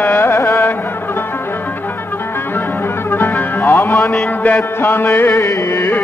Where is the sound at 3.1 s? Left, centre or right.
Left.